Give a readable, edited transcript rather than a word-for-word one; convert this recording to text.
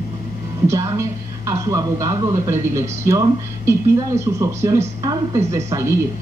Llame a su abogado de predilección y pídale sus opciones antes de salir.